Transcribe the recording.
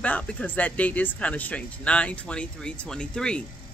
About, because that date is kind of strange, 9/23/23.